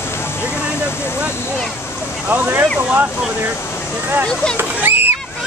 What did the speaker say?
You're gonna end up getting wet in the middle. Oh, there's a wasp over there. Get back. You can.